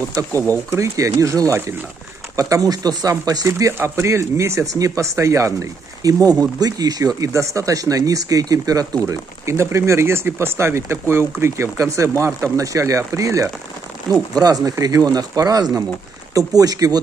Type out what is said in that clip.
Вот такого укрытия нежелательно, потому что сам по себе апрель месяц непостоянный и могут быть еще и достаточно низкие температуры. И, например, если поставить такое укрытие в конце марта, в начале апреля, ну, в разных регионах по-разному, то почки вот